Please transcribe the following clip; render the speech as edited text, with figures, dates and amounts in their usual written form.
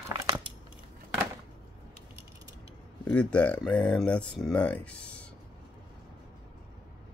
Look at that, man. That's nice.